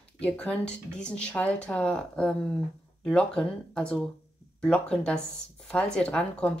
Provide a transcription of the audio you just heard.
Ihr könnt diesen Schalter locken, also blocken, dass, falls ihr drankommt,